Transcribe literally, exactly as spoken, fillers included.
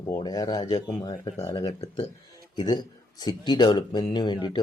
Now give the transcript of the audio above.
വോഡയാർ രാജാക്കന്മാരുടെ കാലഘട്ടത്ത് ഇത് സിറ്റി ഡെവലപ്മെൻറ്റിന് വേണ്ടിയിട്ട്.